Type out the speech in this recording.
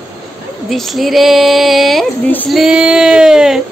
दिसली रे, दिसली.